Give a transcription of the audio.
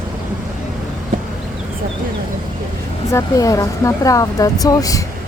Zapiera, naprawdę, coś.